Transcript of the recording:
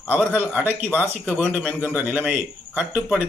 அவர்கள் அடக்கி வாசிக்க வேண்டும் என்கின்ற நிலைமையை கட்டுப்படுத்தி.